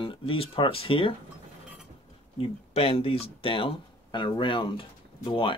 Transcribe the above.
These parts here, you bend these down and around the wire.